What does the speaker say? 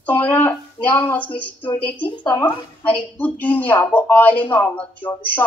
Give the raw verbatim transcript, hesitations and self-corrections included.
Sonra ne anlatmak istiyor dediğim zaman hani bu dünya, bu alemi anlatıyor. Şu